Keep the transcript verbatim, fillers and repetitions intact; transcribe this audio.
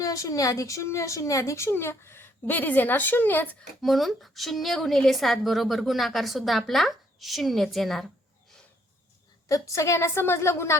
शून्य अधिक शून्य, शून्य अधिक शून्य, बेरीज येणार शून्यच. म्हणून शून्य गुणिले सात बरोबर गुणाकार सुद्धा आपला शून्यच येणार. तर सगळ्यांना समजलं गुणा?